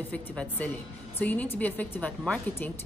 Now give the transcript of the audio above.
Effective at selling. So you need to be effective at marketing to